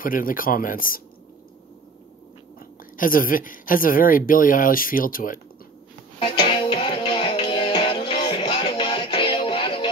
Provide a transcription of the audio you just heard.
Put it in the comments. Has a very Billie Eilish feel to it.